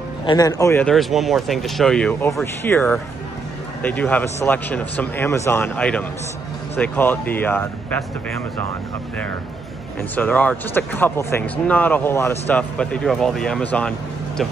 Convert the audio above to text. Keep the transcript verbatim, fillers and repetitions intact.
And then, oh yeah, there is one more thing to show you. Over here, they do have a selection of some Amazon items. So they call it the, uh, the best of Amazon up there. And so there are just a couple things, not a whole lot of stuff, but they do have all the Amazon